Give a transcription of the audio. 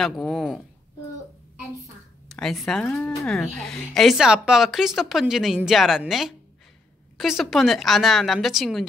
고. 그 엘사. 엘사. 엘사 아빠가 크리스토퍼인지는 이제 알았네. 크리스토퍼는 아나 남자친구인.